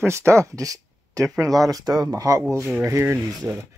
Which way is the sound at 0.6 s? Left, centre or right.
Right.